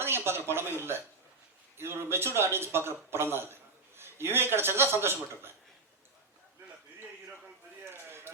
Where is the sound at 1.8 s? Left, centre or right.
Right.